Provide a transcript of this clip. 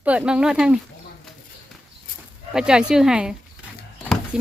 เปิดเมืองนวดทางนี้ ป้าจอยชื่อให้ สิ